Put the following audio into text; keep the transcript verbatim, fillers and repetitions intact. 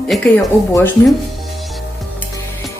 Яке я обожнюю.